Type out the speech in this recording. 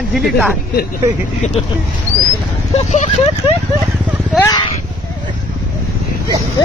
ଝିଲିଟା।